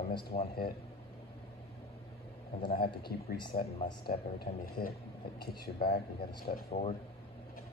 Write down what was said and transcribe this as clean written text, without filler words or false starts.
I missed one hit, and then I had to keep resetting my step. Every time you hit, it kicks you back. You got to step forward.